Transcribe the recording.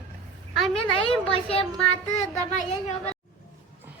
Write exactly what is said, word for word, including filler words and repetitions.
અમે નહીં, પછી માત્ર તમારે.